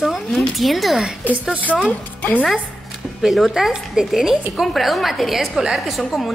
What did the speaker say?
No entiendo. Estos son unas pelotas de tenis. He comprado un material escolar que son como